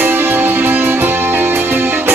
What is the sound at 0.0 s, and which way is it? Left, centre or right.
Music, right.